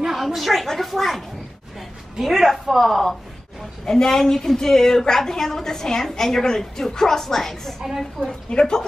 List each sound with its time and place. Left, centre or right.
0.0 s a sound: centre
2.2 s a woman's voice: centre
8.5 s a woman's voice: left